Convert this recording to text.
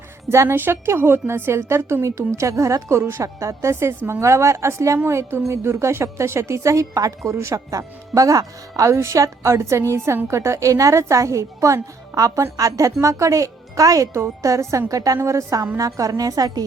जाणं शक्य होत नसेल तर तुम्ही तुमच्या घरात करू शकता. तसेच मंगळवार असल्यामुळे तुम्ही दुर्गा सप्तशतीचाही पाठ करू शकता. बघा, आयुष्यात अडचणी, संकट येणारच आहे, पण आपण अध्यात्माकडे का येतो तर संकटांवर सामना करण्यासाठी.